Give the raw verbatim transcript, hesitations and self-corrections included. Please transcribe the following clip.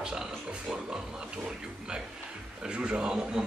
Utcának a forgalmát oldjuk meg. Zsuzsa, ha